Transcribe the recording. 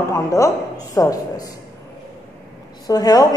On the surface. So here